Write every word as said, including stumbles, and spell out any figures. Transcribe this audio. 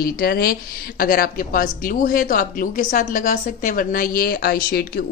Glitter हैं। अगर आपके पास ग्लू है तो आप ग्लू के साथ लगा सकते हैं, वरना ये आई शेड के।